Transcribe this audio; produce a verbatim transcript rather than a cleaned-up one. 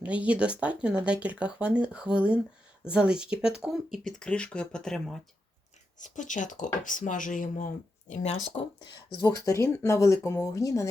Її достатньо на декілька хвилин залить кип'ятком і під кришкою потримати. Спочатку обсмажуємо м'яско з двох сторін на великому вогні на.